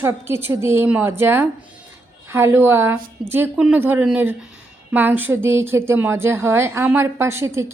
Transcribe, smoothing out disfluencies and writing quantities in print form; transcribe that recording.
সব কিছু দিয়েই মজা, হালুয়া, যে কোনো ধরনের মাংস দিয়ে খেতে মজা হয়। আমার পাশে থেকে।